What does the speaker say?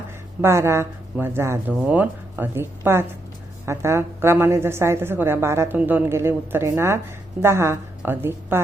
12 वजा 2 अधिक 5. आता क्रमाने जसं आहे तसं करूया. 12तून 2 गेले, उत्तर येणार 10 अधिक 5.